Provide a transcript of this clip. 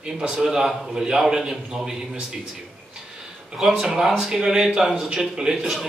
In pa seveda uveljavljanjem novih investicij. Koncem lanskega leta in v začetku letošnjega.